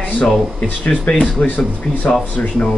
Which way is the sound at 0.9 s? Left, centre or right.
Left.